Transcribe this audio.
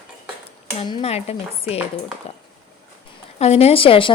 നന്നായിട്ട് മിക്സ് ചെയ്ത് കൊടുക്കുക. അതിന് ശേഷം.